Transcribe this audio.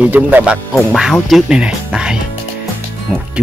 Chúng ta bắt con báo trước đây này. Đây, một chú.